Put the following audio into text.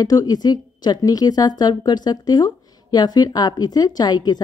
तो इसे चटनी के साथ सर्व कर सकते हो या फिर आप इसे चाय के साथ।